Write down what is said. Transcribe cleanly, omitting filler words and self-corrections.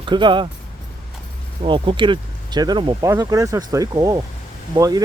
그가 국기를 제대로 못 봐서 그랬을 수도 있고 뭐.